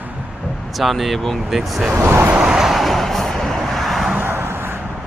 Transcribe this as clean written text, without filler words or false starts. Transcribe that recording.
জানে এবং দেখছে।